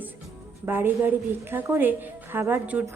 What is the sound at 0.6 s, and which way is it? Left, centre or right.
A woman's voice, right.